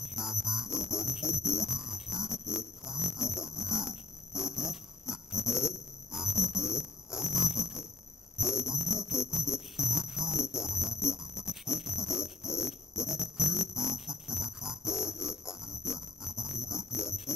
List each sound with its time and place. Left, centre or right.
0.1 s music: centre
7.3 s a sound: centre
8.4 s music: centre